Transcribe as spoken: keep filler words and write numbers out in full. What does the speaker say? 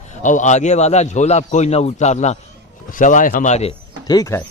और आगे वाला झोला कोई न उतारना सिवाय हमारे, ठीक है।